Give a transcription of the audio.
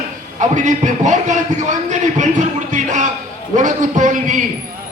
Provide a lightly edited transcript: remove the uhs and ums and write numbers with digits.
அப்படி நீ போர்க்களத்துக்கு வந்து நீ பென்ஷன் கொடுத்தீங்கன்னா உனக்கு தோல்வி.